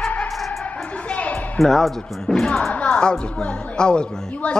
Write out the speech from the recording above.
What you said? No, I was just playing. No, no. I was just playing. I was playing. You wasn't.